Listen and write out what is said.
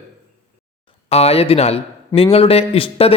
ആയതിനാൽ നിങ്ങളുടെ ഇഷ്ട.